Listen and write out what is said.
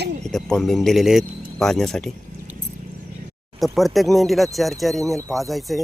इथं पंप बिम दिलेले आहेत पाजण्यासाठी. तर प्रत्येक मेंढीला 4-4 ml पाजायचं आहे.